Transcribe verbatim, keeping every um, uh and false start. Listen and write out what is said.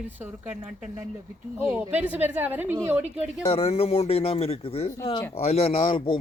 ஒரு நட்டு நல்ல விட்டு. ஓ, பெருசு பெருசா வரும். இனி ஓடிக்க ஓடிக்க. ரெண்டு மூன்று இனம் இருக்குது. அதில் நாங்கள்.